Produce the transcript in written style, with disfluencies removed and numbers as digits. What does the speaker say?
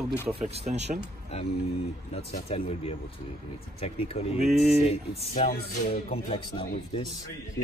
Bit of extension. I'm not certain we'll be able to do it. Technically, it sounds complex now with this.